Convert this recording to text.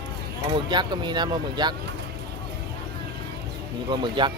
ปลาหมึกยักษ์ก็มีนะปลาหมึกยักษ์ มีปลาหมึกยักษ์